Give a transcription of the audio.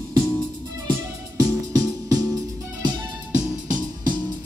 (no speech)